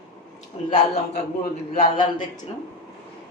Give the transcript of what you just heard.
লাল লঙ্কা গুঁড়ো, লাল লাল দেখছিলাম।